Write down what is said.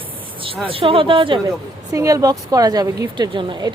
সহ দেওয়া যাবে, সিঙ্গেল বক্স করা যাবে গিফটের জন্য।